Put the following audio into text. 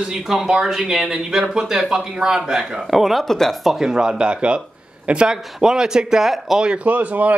You come barging in, and you better put that fucking rod back up. I will not put that fucking rod back up. In fact, why don't I take that, all your clothes, and why don't